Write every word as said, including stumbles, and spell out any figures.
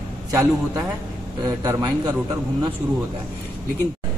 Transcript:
चालू होता है, टरबाइन का रोटर घूमना शुरू होता है। लेकिन।